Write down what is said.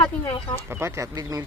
ทำยังไงคะ ป้าป้าจัดมี